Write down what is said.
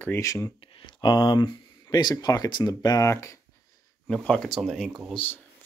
Creation. Basic pockets in the back, no pockets on the ankles.